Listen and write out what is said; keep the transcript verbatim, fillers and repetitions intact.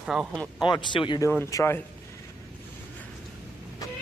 I want to see what you're doing. Try it.